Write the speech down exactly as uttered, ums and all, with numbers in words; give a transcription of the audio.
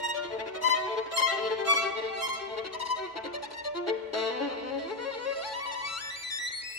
(no speech)